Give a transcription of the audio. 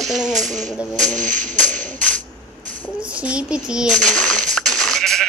కూడా వేయడం. చీపి తీయలేదు.